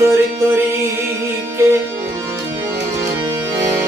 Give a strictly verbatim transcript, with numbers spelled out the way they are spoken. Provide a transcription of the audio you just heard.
তরি তরিকে।